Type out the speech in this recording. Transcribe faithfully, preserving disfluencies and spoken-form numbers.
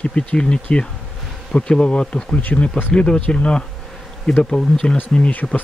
Кипятильники по киловатту включены последовательно и дополнительно с ними еще.